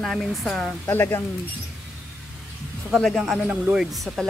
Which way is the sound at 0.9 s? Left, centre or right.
Left.